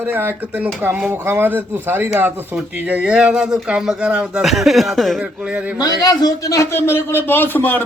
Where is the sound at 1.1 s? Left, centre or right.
Right; by 5.2 s centre.